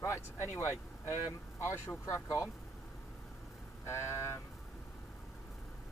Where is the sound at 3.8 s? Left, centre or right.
Left.